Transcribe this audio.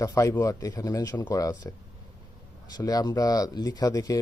5 watt এখানে mention করা আছে। আসলে আমরা লেখা দেখে।